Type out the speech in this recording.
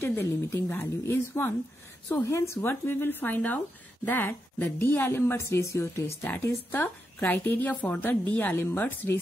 The limiting value is 1. So hence what we will find out that the D'Alembert's ratio test, that is the criteria for the D'Alembert's